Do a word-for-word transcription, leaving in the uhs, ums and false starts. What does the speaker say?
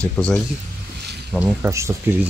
Позади, но мне кажется, что впереди.